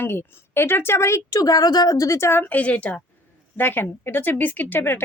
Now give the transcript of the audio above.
এটার চেয়ে আবার একটু গাঢ় যদি চান, এই যে এটা দেখেন, এটা হচ্ছে বিস্কিট টাইপের একটা।